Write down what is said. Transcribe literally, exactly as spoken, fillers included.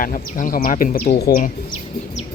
ครับทั้งเข้ามาเป็นประตูโค้ง